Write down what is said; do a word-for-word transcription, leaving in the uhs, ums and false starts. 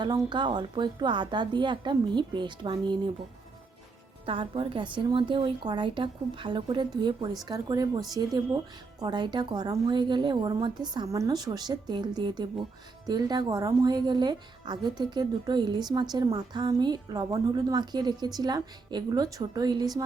লঙ্কা, অল্প একটু আদা দিয়ে একটা মিহি পেস্ট বানিয়ে নেব। তারপর গ্যাসের মধ্যে ওই কড়াইটা খুব ভালো করে ধুয়ে পরিষ্কার করে বসিয়ে দেব। কড়াইটা গরম হয়ে গেলে ওর মধ্যে সামান্য সর্ষের তেল দিয়ে দেব। তেলটা গরম হয়ে গেলে আগে থেকে দুটো ইলিশ মাছের মাথা আমি লবণ হলুদ মাখিয়ে রেখেছিলাম। এগুলো ছোটো ইলিশ মাছ।